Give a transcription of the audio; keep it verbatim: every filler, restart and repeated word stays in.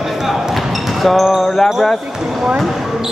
So, Labras. sixty-one.